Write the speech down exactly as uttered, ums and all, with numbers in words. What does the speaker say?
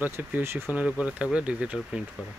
হচ্ছে পিওর শিফনের উপরে থাকবে, ডিজিটাল প্রিন্ট করা।